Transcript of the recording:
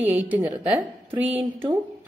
8ங்கிறத 3 into